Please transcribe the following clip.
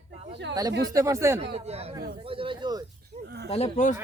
তাহলে বুঝতে পারছেন? তাহলে।